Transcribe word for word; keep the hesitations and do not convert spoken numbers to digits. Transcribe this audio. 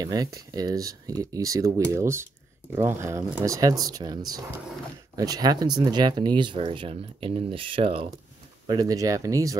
Gimmick is, you, you see the wheels, you roll him, and his head spins, which happens in the Japanese version and in the show, but in the Japanese